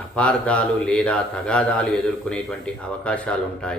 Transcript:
అపార్థాలు లేదా తగాదాలు ఎదుర్కొనేటువంటి అవకాశాలు ఉంటాయి.